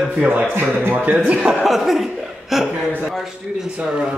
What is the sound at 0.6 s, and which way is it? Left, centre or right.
Speech, right.